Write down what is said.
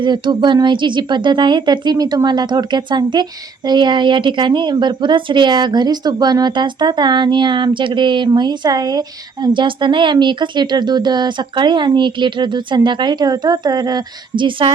तूप बनवायची जी पद्धत आहे तर ती मी तुम्हाला थोडक्यात सांगते. या या ठिकाणी भरपूरच स्त्रिया घरीच तूप बनवत असतात आणि आमच्याकडे म्हैस आहे, जास्त नाही, आम्ही 1च लिटर दूध सकाळी आणि 1 लिटर दूध संध्याकाळी ठेवतो. तर जी साय.